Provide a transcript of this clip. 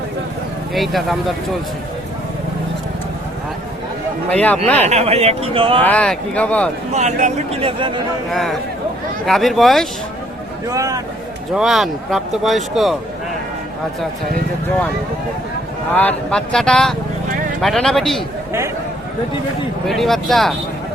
এইটা দাম দর চলছে। ভাইয়া আপনার? ভাইয়া কি খবর? হ্যাঁ, কি খবর? মাল টাল কিনেছেন? হ্যাঁ, গাভীর বয়স? জোয়ান, প্রাপ্তবয়স্ক। আচ্ছা আচ্ছা, এই যে জোয়ান। আর বাচ্চাটা বেটা না বেটি? বেটি বাচ্চা।